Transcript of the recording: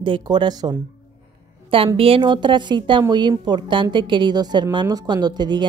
de corazón. También otra cita muy importante, queridos hermanos, cuando te digan